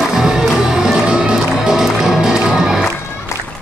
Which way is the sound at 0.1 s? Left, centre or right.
Centre.